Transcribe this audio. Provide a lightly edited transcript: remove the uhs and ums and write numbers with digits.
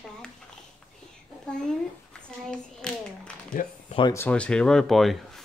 Pint Size Hero. Yep, Pint Size Hero by